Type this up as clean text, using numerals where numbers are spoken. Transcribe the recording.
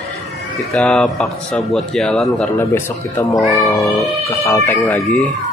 Kita paksa buat jalan karena besok kita mau ke Kalteng lagi.